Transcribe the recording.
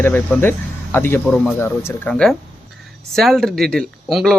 வேலைவாய்ப்பு வந்து அதிகபூர்வமாக அறிவிச்சிருக்காங்க. சேலரி டீட்டெயில் உங்களோட.